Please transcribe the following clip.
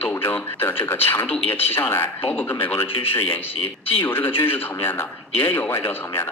斗争的这个强度也提上来，包括跟美国的军事演习，既有这个军事层面的，也有外交层面的。